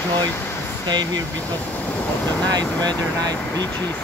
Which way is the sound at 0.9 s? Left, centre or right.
Right.